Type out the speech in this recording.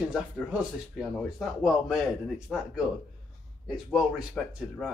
After us, this piano, it's that well made and it's that good. It's well respected right.